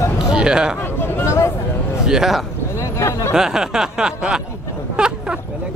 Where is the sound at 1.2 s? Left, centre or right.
Left.